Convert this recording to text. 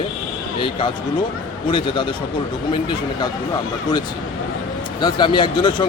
এই কাজগুলো করেছে, তাদের সকল ডকুমেন্টেশনের কাজগুলো আমরা করেছি। জাস্ট আমি একজনের সঙ্গে।